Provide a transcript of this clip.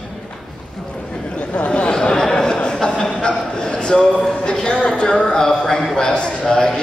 So the character, Frank West,